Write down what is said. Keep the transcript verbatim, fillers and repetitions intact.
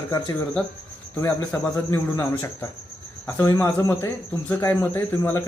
सरकारच्या विरोधात तुम्ही आपले सभासद निवडून आणू शकता, असं मी माझं मत आहे. तुमचं काय मत आहे, तुम्ही मला.